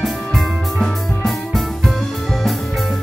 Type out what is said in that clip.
(no speech)